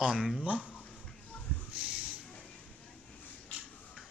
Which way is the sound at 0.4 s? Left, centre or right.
Right.